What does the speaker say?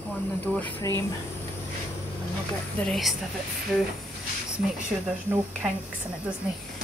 On the door frame, and we'll get the rest of it through. Just make sure there's no kinks and it doesn't.